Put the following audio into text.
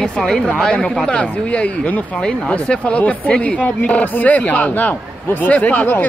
Não falei nada, meu patrão. No Brasil, e aí? Eu não falei nada. Você falou que é polícia. Que falou comigo era policial. Não, você falou que